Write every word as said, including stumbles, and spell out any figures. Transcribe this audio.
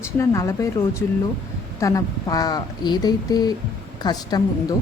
వచ్చిన నలభై రోజుల్లో తన ప ఏదైతే కష్టం ఉందో.